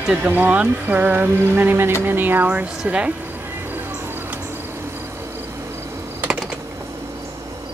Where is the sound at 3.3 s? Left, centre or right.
Right.